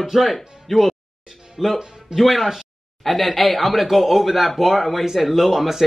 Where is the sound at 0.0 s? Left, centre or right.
Centre.